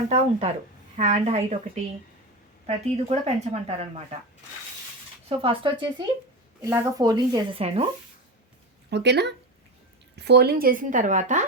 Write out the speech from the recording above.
అంటూ ఉంటారు. Hand height ఒకటి, ప్రతిదీ కూడా పెంచమంటారు అనమాట. సో ఫస్ట్ వచ్చేసి ఇలాగ ఫోల్డింగ్ చేసేసాను, ఓకేనా. ఫోల్డింగ్ చేసిన తర్వాత